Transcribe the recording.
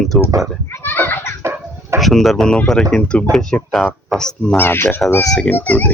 কিন্তু ওপারে সুন্দরবন ওপারে কিন্তু বেশি একটা আকাশ না দেখা যাচ্ছে কিন্তু।